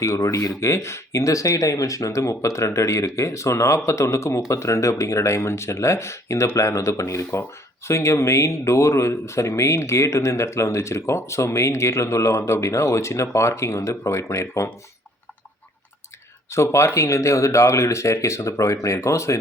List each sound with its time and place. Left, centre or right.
0.0 s speech: left
16.5 s speech: left